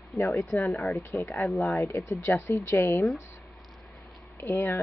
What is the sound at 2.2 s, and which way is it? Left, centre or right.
Speech, left.